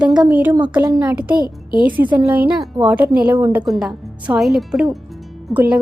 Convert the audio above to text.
విధంగా మీరు మొక్కలను నాటితే ఏ సీజన్లో అయినా వాటర్ నిలవ ఉండకుండా సాయిల్ ఎప్పుడూ గుల్ల.